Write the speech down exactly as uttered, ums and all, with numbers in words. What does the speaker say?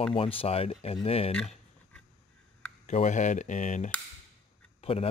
On one side, and then go ahead and put another.